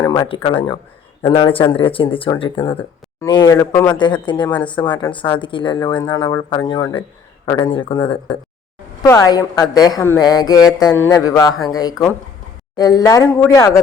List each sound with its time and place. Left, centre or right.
0.0 s a woman's voice: centre